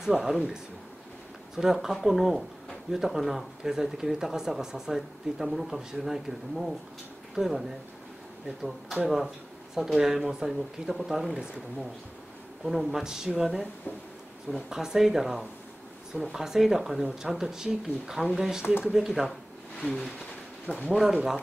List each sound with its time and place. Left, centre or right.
0.0 s speech: centre
1.6 s speech: centre
9.0 s speech: centre
12.6 s speech: centre
14.7 s speech: centre
19.8 s speech: left
20.9 s speech: centre